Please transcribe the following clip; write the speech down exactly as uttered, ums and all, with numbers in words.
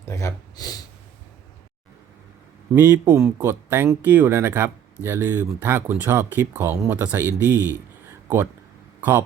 นะครับ มีปุ่มกด thank you แล้วนะครับ อย่าลืมถ้าคุณชอบคลิปของมอเตอร์ไซค์อินดี้กด ขอบ